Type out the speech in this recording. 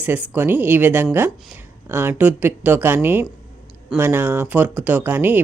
వేసేసుకొని ఈ విధంగా టూత్పిక్తో కానీ మన ఫోర్క్తో కానీ.